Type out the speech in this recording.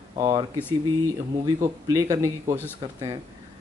और किसी भी मूवी को प्ले करने की कोशिश करते हैं।